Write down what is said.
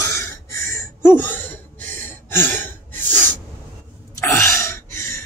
Whew.